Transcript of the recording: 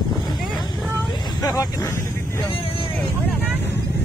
Bakit mo binibidyo?